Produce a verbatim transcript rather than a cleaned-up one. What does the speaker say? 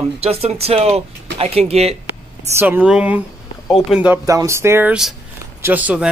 Just until I can get some room opened up downstairs, just so then.